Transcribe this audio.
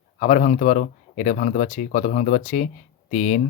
আবার ভাঙতে পারো, এটা ভাঙতে পারছি, কত ভাঙতে পারছি? 3।